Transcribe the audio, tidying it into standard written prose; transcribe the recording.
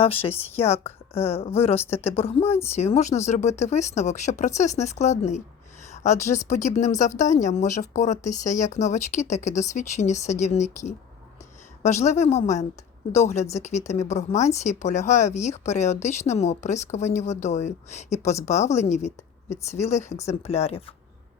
Як виростити бругмансію, можна зробити висновок, що процес нескладний, адже з подібним завданням може впоратися як новачки, так і досвідчені садівники. Важливий момент – догляд за квітами бругмансії полягає в їх періодичному оприскуванні водою і позбавленні від відцвілих екземплярів.